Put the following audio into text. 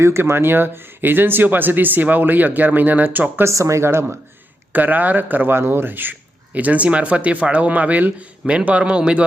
કે માન્ય એજન્સીઓ પાસેથી સેવાઓ લઈ 11 મહિનાના ચોક્કસ સમયગાળામાં કરાર કરવાનો રહેશે. એજન્સી મારફતે ફાળવવામાં આવેલ મેનપાવરમાં ઉમેદવારો.